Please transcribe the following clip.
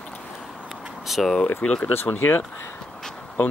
So if we look at this one here,